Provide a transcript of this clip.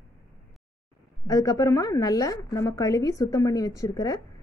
அதுக்கப்புறமா நல்லா நம்ம கழுவி சுத்தம் பண்ணி வச்சுருக்கிற